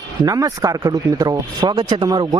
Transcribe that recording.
નમસ્કાર ખેડૂત મિત્રો, સ્વાગત છે તમારું.